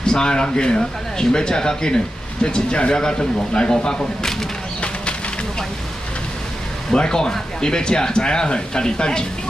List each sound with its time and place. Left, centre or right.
0.0 s speech: centre
6.9 s speech: centre